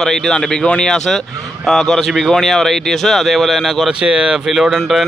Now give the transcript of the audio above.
Variety ഉണ്ട്. Begonias, കുറച്ച് begonia varieties, അതേപോലെ തന്നെ കുറച്ച് ഫിലോഡെൻഡ്രൻ.